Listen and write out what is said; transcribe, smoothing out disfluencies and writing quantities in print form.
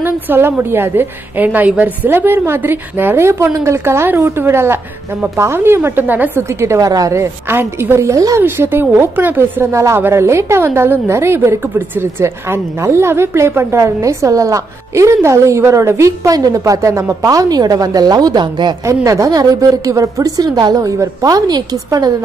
சொல்ல முடியாது. ஏன்னா இவர் சில பேர் மாதிரி நிறைய பொண்ணுங்களுக்கெல்லாம் ரூட் விடல, நம்ம பாவனியை மட்டும் தானே சுத்திக்கிட்டு வர்றாரு. அண்ட் இவர் எல்லா விஷயத்தையும் ஓப்பனா பேசுறதுனால அவரை லேட்டா வந்தாலும் நிறைய பேருக்கு பிடிச்சிருச்சு. அண்ட் நல்லாவே பிளே பண்றாருன்னே சொல்லலாம். இருந்தாலும் இவரோட வீக் பாயிண்ட்னு பார்த்தா நம்ம பாவனியோட வந்த லவ் தாங்க. என்னதான் நிறைய பேருக்கு இவர் பிடிச்சிருந்தாலும் இவர் பாவனியை கிஸ் பண்ணது.